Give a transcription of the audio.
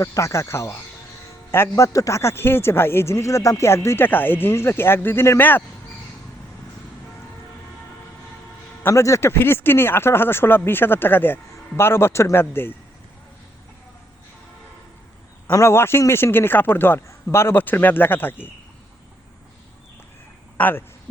টাকা খাওয়া। একবার তো টাকা খেয়েছে ভাই। এই জিনিসগুলোর দাম কি 1-2 টাকা? এই জিনিসগুলো কি 1-2 দিনের মেয়াদ? আমরা যদি একটা ফ্রিজ কিনি 18,000, 16, 20,000 টাকা দেয়, 12 বছর মেয়াদ দেয়। আমরা ওয়াশিং মেশিন কিনি কাপড় ধোয়ার, 12 বছর মেয়াদ লেখা থাকে। আর